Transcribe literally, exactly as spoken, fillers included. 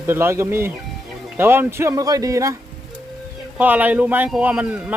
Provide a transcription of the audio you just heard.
เป็นร้อยก็มี แต่ว่ามันเชื่อมไม่ค่อยดีนะ เพราะอะไรรู้ไหมเพราะว่ามันมัน